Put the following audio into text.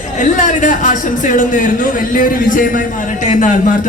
എല്ലാവിധ ആശംസകളും നേരുന്നു. വലിയൊരു വിജയമായി മാറട്ടെ എന്ന് ആത്മാർത്ഥ.